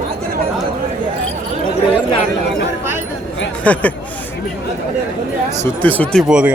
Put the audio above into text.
சுற்றி சுற்றி போகுதுங்க.